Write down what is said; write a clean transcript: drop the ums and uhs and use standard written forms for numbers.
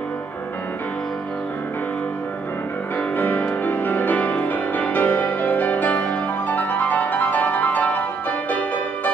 (no speech)